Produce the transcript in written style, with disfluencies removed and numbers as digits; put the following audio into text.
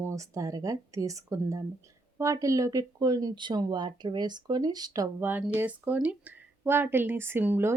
మోస్తారుగా తీసుకుందాము. వాటిల్లోకి కొంచెం వాటర్ వేసుకొని స్టవ్ ఆన్ చేసుకొని వాటిల్ని సిమ్లో.